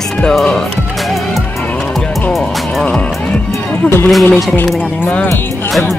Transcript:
Boleh ni main cari ni banyak.